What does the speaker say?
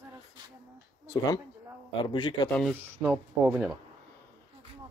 Słucham? Arbuzika tam już, no, połowy nie ma.